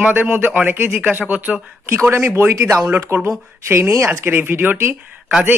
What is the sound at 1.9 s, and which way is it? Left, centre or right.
Speech, right.